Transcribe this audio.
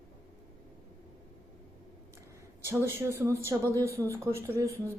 Çalışıyorsunuz, çabalıyorsunuz, koşturuyorsunuz.